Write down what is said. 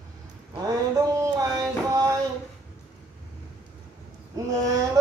Ai đúng ai sai.